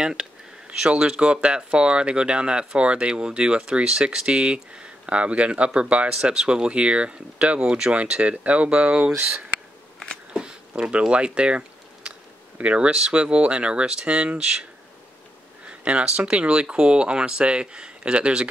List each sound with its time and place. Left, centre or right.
0.0 s speech: centre
10.3 s a sound: centre
12.5 s speech: right